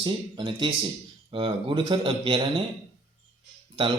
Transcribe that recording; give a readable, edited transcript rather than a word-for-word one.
છે અને તે છે ઘુડખર અભયારણ્ય. તાલુકા.